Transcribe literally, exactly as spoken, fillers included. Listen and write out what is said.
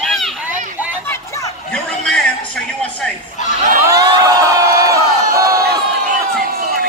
You're a man, so you are safe. It's the nineteen forties.